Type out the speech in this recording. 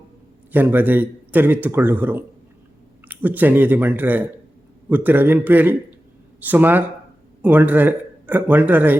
என்பதை தெரிவித்துக் கொள்ளுகிறோம். உச்ச நீதிமன்ற உத்தரவின் பேரில் சுமார் 1.5.